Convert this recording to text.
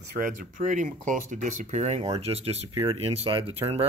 The threads are pretty close to disappearing or just disappeared inside the turn barrel.